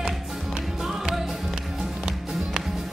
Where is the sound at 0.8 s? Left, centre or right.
Centre.